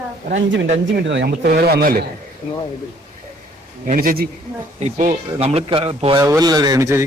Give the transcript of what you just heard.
ഒരു 5 minute, 5 minute. ഞാൻ ഇത്ര നേരം വന്നതല്ലേ. രേണു ചേച്ചി, ഇപ്പോ നമ്മൾ പോയ പോലെ രേണു ചേച്ചി.